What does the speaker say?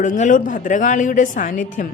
കൊടുങ്ങല്ലൂർ ഭദ്രകാളിയുടെ സാന്നിധ്യം.